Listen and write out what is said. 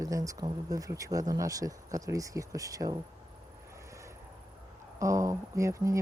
Trydencką, by wróciła do naszych katolickich kościołów. O ujawnienie.